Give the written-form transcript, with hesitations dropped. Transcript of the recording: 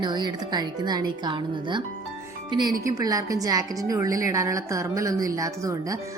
നോയി എടുത്ത് കഴിക്കുന്നതാണ് ഈ കാണുന്നത്. പിന്നെ എനിക്കും പിള്ളേർക്കും ജാക്കറ്റിന്റെ ഉള്ളിലിടാനുള്ള തെർമലൊന്നും ഇല്ലാത്തതുകൊണ്ട്